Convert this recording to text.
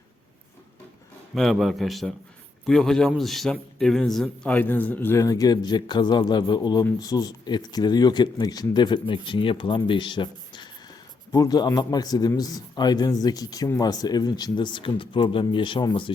Merhaba arkadaşlar. Bu yapacağımız işlem evinizin, ailenizin üzerine gelebilecek kazalar ve olumsuz etkileri yok etmek için, def etmek için yapılan bir işlem. Burada anlatmak istediğimiz, ailenizdeki kim varsa evin içinde sıkıntı, problem yaşamaması.